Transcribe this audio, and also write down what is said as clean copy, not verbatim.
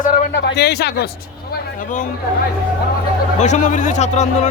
23 August এবং বৈষম্য বিরোধী ছাত্র আন্দোলন।